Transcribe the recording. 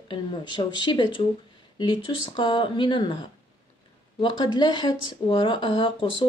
المعشوشبة لتسقى من النهر، وقد لاحت وراءها قصور.